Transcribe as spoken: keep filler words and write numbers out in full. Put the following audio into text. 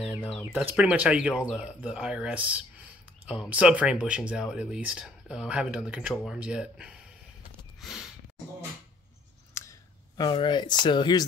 And um, that's pretty much how you get all the, the I R S um, subframe bushings out, at least. Uh, I haven't done the control arms yet. All right, so here's